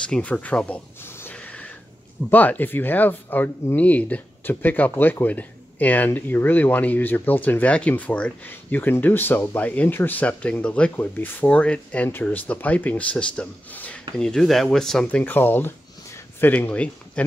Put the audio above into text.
Asking for trouble. But if you have a need to pick up liquid and you really want to use your built-in vacuum for it, you can do so by intercepting the liquid before it enters the piping system. And you do that with something called, fittingly, an